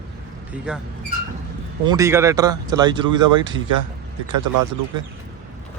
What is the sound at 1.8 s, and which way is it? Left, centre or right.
Speech, centre.